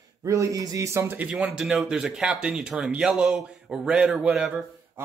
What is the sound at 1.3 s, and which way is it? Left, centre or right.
Speech, centre.